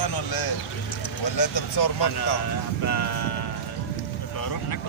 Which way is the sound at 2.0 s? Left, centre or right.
Left.